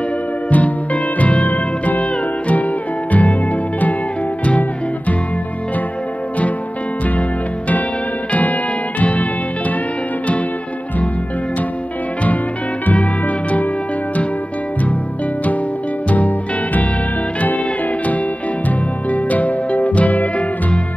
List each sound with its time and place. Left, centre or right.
0.5 s music: left
4.5 s music: left
8.3 s music: left
12.8 s music: left
16.1 s music: left
18.7 s music: left